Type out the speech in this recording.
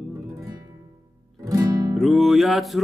رویت.